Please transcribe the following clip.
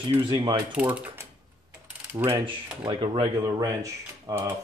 Using my torque wrench, like a regular wrench,